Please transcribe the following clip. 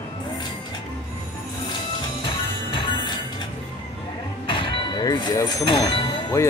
There you go. Come on. Way